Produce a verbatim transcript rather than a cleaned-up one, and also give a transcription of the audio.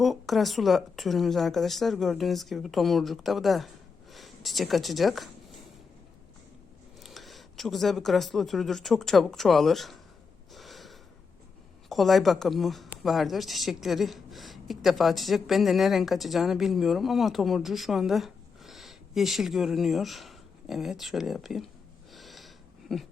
Bu krasula türümüz arkadaşlar. Gördüğünüz gibi bu tomurcukta bu da çiçek açacak. Çok güzel bir krasula türüdür. Çok çabuk çoğalır. Kolay bakımı vardır. Çiçekleri ilk defa açacak. Ben de ne renk açacağını bilmiyorum ama tomurcuğu şu anda yeşil görünüyor. Evet, şöyle yapayım.